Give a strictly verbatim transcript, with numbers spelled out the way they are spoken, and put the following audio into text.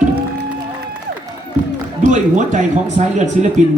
ด้วยหัวใจของสายเลือดศิลปิน